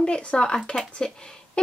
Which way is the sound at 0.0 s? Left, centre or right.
Left.